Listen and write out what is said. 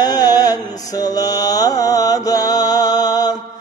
Sıladan.